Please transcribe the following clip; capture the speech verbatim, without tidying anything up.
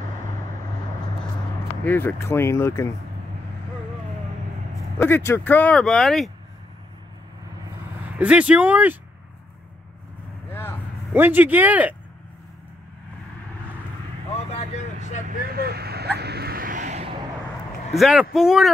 Here's a clean looking. Look at your car, buddy. Is this yours? Yeah. When'd you get it? Oh, back in September. Is that a Ford or